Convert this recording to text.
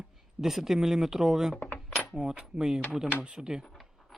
10-мм. От, ми їх будемо сюди.